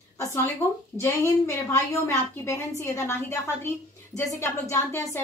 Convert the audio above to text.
अस्सलाम वालेकुम, जय हिंद मेरे भाइयों, मैं आपकी बहन सैयदा नाहिदा क़ादरी। जैसे कि आप लोग जानते हैं,